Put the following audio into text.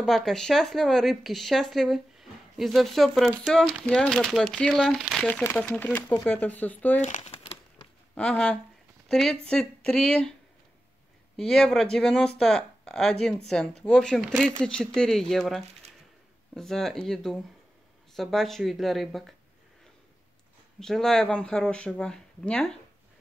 Собака счастлива, рыбки счастливы. И за все про все я заплатила. Сейчас я посмотрю, сколько это все стоит. Ага, 33 евро 91 цент. В общем, 34 евро за еду собачью и для рыбок. Желаю вам хорошего дня.